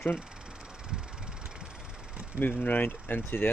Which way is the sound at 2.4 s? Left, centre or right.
Left.